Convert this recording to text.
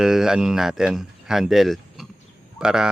Ano natin, handle. Para